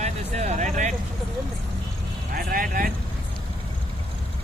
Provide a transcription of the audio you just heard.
Right, right, right, right, right.